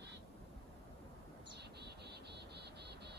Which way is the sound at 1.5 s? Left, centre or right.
Right.